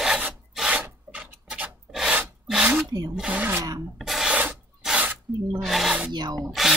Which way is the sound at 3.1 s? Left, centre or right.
Centre.